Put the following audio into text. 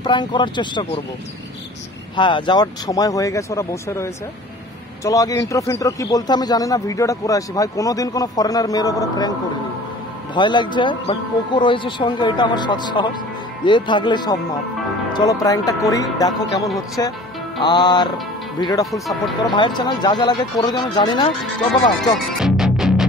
Prank করার চেষ্টা করব। হ্যাঁ, যাওয়ার সময় হয়ে গেছে, ওরা বসে রয়েছে। চলো আগে ইন্ট্রো ফিন্ট্রো কি বলতে আমি জানি না, ভিডিওটা করে আসি। ভাই কোনোদিন কোনো ফরেনার মেয়ের ওপরে প্র্যাঙ্ক করিনি, ভয় লাগছে, বাট পোকো রয়েছে সঙ্গে, এটা আমার সৎ সাহস, এ থাকলে সব মাপ। চলো প্র্যাঙ্কটা করি, দেখো কেমন হচ্ছে, আর ভিডিওটা ফুল সাপোর্ট করো। ভাইয়ের চ্যানেল যা যা লাগে করে যেন জানি না। চ বাবা চ।